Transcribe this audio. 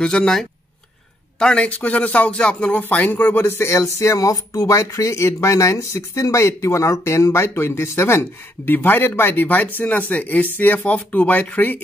নাই। তাৰ next question চাওক যে আপোনালোকক ফাইণ্ড কৰিব দিছে LCM of 2 by 3, 8 by 9, 16 by 81 আৰু 10 by 27 divided by, divide চিন আছে, HCF of 2 by 3।